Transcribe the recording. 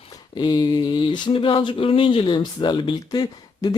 Şimdi birazcık ürünü inceleyelim sizlerle birlikte.